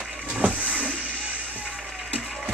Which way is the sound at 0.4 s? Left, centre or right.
Right.